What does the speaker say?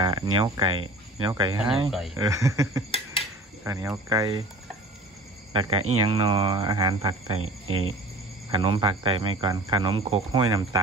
เหนียวไก่ เหนียวไก่ ข้าวเหนียวไก่ เออ ข้าวเหนียวไก่ แล้วก็อิหยังนอ อาหารภาคใต้ ขนมภาคใต้ไหมก่อน ขนมครกโรยน้ำตา